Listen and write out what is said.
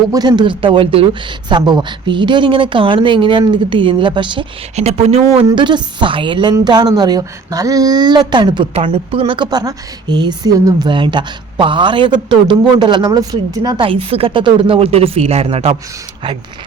ഗോപുരം തീർത്ത പോലത്തെ ഒരു സംഭവം. വീഡിയോയിൽ ഇങ്ങനെ കാണുന്നത് എങ്ങനെയാണെന്ന് എനിക്ക് തിരിയുന്നില്ല. പക്ഷേ എന്റെ പൊന്നോ എന്തൊരു സൈലന്റ് ആണെന്നറിയോ. നല്ല തണുപ്പ്. തണുപ്പ് എന്നൊക്കെ പറഞ്ഞാൽ AC ഒന്നും വേണ്ട. പാറയൊക്കെ തൊടുമ്പോൾ ഉണ്ടല്ലോ നമ്മൾ ഫ്രിഡ്ജിനകത്ത് ഐസ് കട്ട തൊടുന്ന പോലത്തെ ഒരു ഫീലായിരുന്നു കേട്ടോ.